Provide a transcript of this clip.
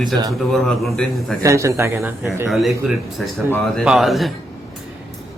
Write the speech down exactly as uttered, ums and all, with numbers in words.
এটা ছোট বড় হওয়ার কোনো টেনশন থাকে না। টেনশন থাকে না। এটাই। হ্যাঁ, তাহলে একুরেট সাইজটা পাওয়া যায়। পাওয়া যায়।